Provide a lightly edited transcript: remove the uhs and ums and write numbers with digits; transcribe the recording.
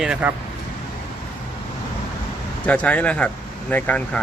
นี่นะครับ จะใช้รหัสในการขาย